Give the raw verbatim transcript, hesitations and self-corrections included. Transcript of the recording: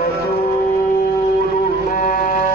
رسول الله.